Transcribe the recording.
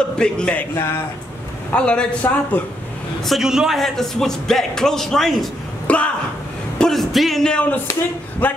Big Mac, nah. I love that chopper. So you know I had to switch back, close range, blah. Put his DNA on the stick like.